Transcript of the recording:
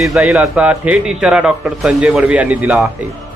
जाईल, असा थेट इशारा डॉक्टर संजय वळवी यांनी दिला आहे.